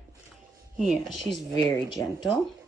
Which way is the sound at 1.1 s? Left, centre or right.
Right.